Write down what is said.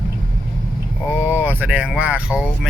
โอ้แสดงว่าเขาไม่